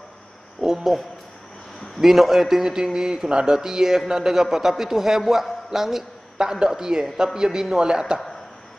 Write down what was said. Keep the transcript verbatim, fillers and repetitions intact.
Rumah bina eh tinggi-tinggi, kena ada tiang, kena ada apa. Tapi Tuhan buat langit tak ada tiang, tapi dia bina oleh atas.